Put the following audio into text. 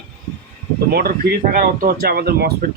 তো motor free থাকার অর্থ হচ্ছে আমাদের মসফেট।